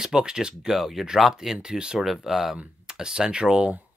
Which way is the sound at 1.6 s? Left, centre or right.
Right.